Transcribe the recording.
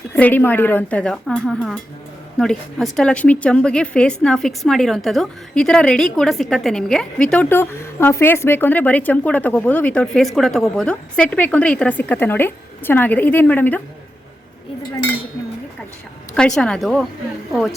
Ready ಮಾಡಿರೋವಂಥದ್ದು. ಹಾಂ ಹಾಂ ಹಾಂ ನೋಡಿ, ಅಷ್ಟಲಕ್ಷ್ಮಿ ಚಂಬಿಗೆ ಫೇಸ್ನ ಫಿಕ್ಸ್ ಮಾಡಿರೋವಂಥದ್ದು. ಈ ಥರ ರೆಡಿ ಕೂಡ ಸಿಕ್ಕತ್ತೆ ನಿಮಗೆ. ವಿತೌಟ್ ಫೇಸ್ ಬೇಕು ಅಂದರೆ ಬರೀ ಚಂಬು ಕೂಡ ತೊಗೋಬೋದು, ವಿತೌಟ್ ಫೇಸ್ ಕೂಡ ತೊಗೋಬೋದು. ಸೆಟ್ ಬೇಕು ಅಂದರೆ ಈ ಥರ ಸಿಕ್ಕತ್ತೆ ನೋಡಿ, ಚೆನ್ನಾಗಿದೆ. ಇದೇನು ಮೇಡಮ್ ಇದು? ಇದು ಬಂದ್ಬಿಟ್ಟು ನಿಮಗೆ ಕಳಶ. ಕಳ್ಶನದು? ಓ.